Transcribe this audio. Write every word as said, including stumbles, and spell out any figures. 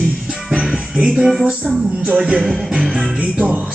幾多顆心在野，幾多。